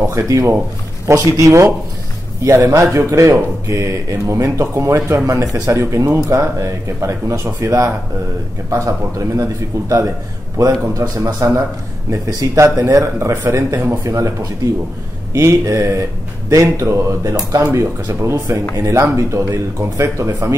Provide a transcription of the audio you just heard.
Objetivo positivo. Y además yo creo que en momentos como estos es más necesario que nunca que para que una sociedad que pasa por tremendas dificultades pueda encontrarse más sana, necesita tener referentes emocionales positivos. Y dentro de los cambios que se producen en el ámbito del concepto de familia,